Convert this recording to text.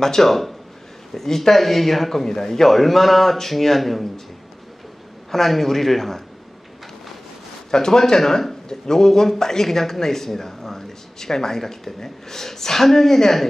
맞죠? 이따 이 얘기를 할 겁니다. 이게 얼마나 중요한 내용인지. 하나님이 우리를 향한. 자, 두 번째는 요건 빨리 그냥 끝나 있습니다. 시간이 많이 갔기 때문에. 사명에 대한.